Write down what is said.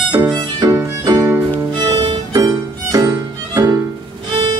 (no speech)